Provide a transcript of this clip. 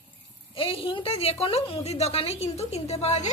এই হিংটা যে কোনো মুদির দোকানে কিন্তু কিনতে পাওয়া যায়।